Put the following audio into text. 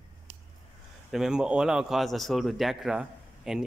Remember, all our cars are sold with Dacra, and